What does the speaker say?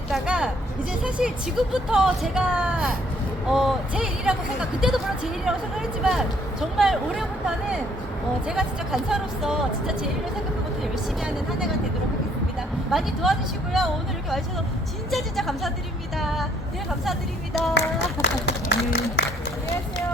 다가 이제 사실 지금부터 제가 제 일이라고 생각, 그때도 물론 제 일이라고 생각했지만 정말 올해부터는 제가 진짜 간사로서 진짜 제 일로 생각하고 더 열심히 하는 한 해가 되도록 하겠습니다. 많이 도와주시고요. 오늘 이렇게 와주셔서 진짜 진짜 감사드립니다. 네, 감사드립니다. 안녕하세요.